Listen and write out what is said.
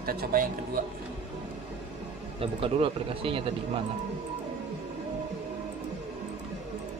Kita coba yang kedua. Kita buka dulu aplikasinya tadi mana.